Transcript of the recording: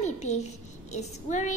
Pig is wearing.